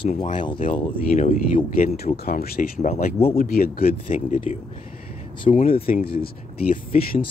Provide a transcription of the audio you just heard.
In a while, you'll get into a conversation about like what would be a good thing to do. So one of the things is the efficiency.